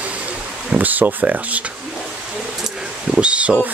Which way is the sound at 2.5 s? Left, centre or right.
Centre.